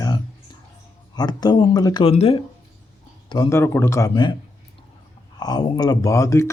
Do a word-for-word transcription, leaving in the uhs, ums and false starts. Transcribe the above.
அடுத்தவங்களுக்கு வந்து தொந்தரவு கொடுக்காம அவங்கள பாதிக்க.